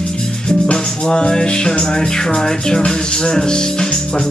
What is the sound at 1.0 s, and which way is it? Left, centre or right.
Speech, left.